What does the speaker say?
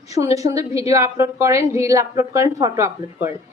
সুন্দর সুন্দর video upload করেন, রিল আপলোড করেন, ফটো আপলোড করেন।